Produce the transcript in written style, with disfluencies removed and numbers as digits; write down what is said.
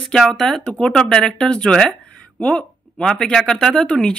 क्या होता है? तो court of directors जो है वो वहाँ पे क्या करता था, तो नीचे।